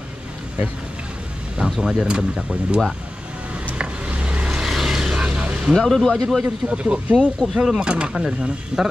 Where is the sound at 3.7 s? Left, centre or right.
Right.